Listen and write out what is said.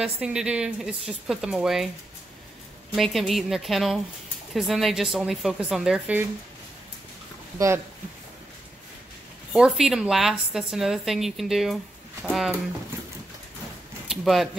Best thing to do is just put them away. Make them eat in their kennel, because then they just only focus on their food. Or feed them last. That's another thing you can do. But